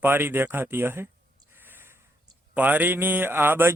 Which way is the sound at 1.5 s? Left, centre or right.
Right.